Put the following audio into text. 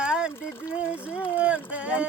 Düzüldü.